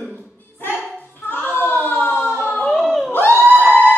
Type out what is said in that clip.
셋, 4번.